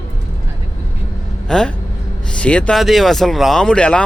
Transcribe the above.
సీతాదేవి అసలు రాముడు ఎలా